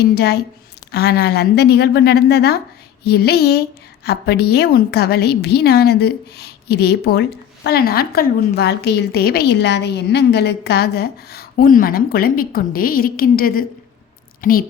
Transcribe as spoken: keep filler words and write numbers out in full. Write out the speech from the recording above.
இருக்கின்றாய். ஆனால் அந்த நிகழ்வு நடந்ததா? இல்லையே. அப்படியே உன் கவலை வீணானது. இதேபோல் பல நாட்கள் உன் வாழ்க்கையில் தேவையில்லாத எண்ணங்களுக்காக உன் மனம் குழம்பிக் கொண்டே இருக்கின்றது. நீ.